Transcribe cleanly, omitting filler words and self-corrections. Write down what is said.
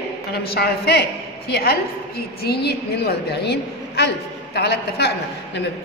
أنا مش عارفاه، في 1000 بيديني 42,000. تعالى اتفقنا لما.